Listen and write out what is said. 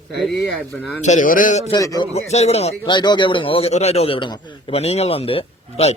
சரி, இப்ப நான் சரி, ஒரே சரி சரி விடுங்க. ரைட், ஓகே விடுங்க. Okay, right, okay விடுங்க. இப்போ நீங்கள் வந்து ரைட்.